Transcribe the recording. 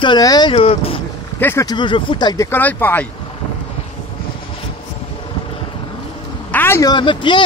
Soleil, qu'est-ce que tu veux que je foute avec des conneries pareilles? Aïe, mes pieds!